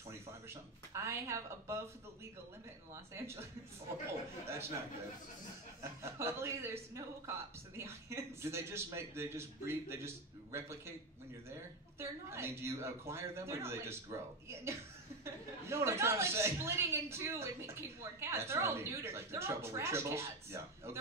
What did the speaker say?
25 or something? I have above the legal limit in Los Angeles. Oh, that's not good. Hopefully there's no cops in the audience. Do they just make, they just breed, they just replicate when you're there? They're not. I mean, do you acquire them or do they just grow? Yeah, no. You know what I'm trying to say? They're not like splitting in two and making more cats. They're all That's what I mean. neutered. It's like the They're all trouble with trash tribbles. cats. Yeah. Okay.